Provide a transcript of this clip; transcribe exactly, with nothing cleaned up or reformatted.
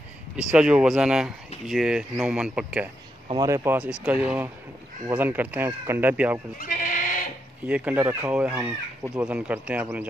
इसका जो वज़न है ये नौ मन पक्का है। हमारे पास इसका जो वज़न करते हैं कंडा भी आपको ये कंडा रखा हुआ है, हम खुद वज़न करते हैं अपने।